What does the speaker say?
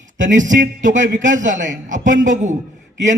तर निश्चित तो काही विकास झालाय. आपण बघू की.